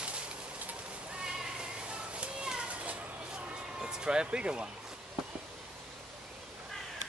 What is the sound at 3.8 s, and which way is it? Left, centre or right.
Speech, centre.